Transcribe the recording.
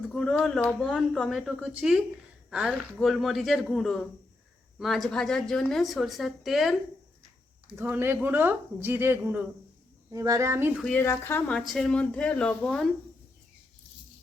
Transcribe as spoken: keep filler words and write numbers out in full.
গুঁড়ো, লবণ, টমেটো কুচি আর গোলমরিচের গুঁড়ো। মাছ ভাজার জন্যে সরষের তেল, ধনে গুঁড়ো, জিরে গুঁড়ো। এবারে আমি ধুয়ে রাখা মাছের মধ্যে লবণ।